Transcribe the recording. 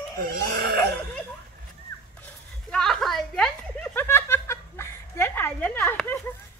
Rồi dính. Dính rồi, dính rồi.